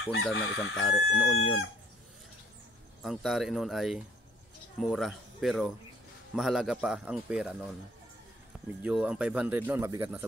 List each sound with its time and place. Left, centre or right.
0.3 s chicken: left
0.8 s a man's voice: centre
3.0 s a man's voice: centre
8.8 s speech: centre